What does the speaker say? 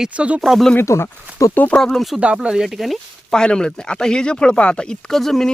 साईजचा जो प्रॉब्लेम येतो ना, तो प्रॉब्लेमसुद्धा आपल्याला या ठिकाणी पाहायला मिळत नाही. आता हे जे फळ पाहता, इतकं जमिनी.